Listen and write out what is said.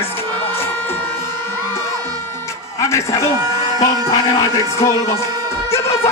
I miss boom, bump on the magic school bus. Give me.